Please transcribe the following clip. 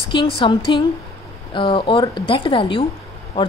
Asking something or that value or.